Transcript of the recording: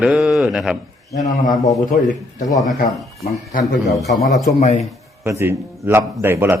เด้อนะครับ แน่นอนมาบอกเบอร์โทรอีกจักรอบนะครับบางท่านเพิ่นก็เข้ามารับชมใหม่ เพิ่นสิรับได้บ่ล่ะ